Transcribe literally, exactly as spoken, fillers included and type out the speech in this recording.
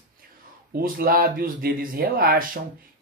Os lábios deles relaxam.